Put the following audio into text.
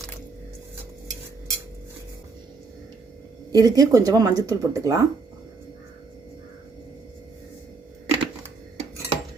இதுக்கு கொஞ்சமாக மஞ்சத்தூள் போட்டுக்கலாம்.